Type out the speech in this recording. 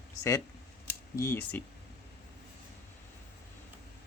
เซ็ต20